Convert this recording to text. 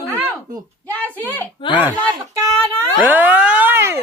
อ้าวยาชี อ่ะ ลอยปากกานะ เฮ้ย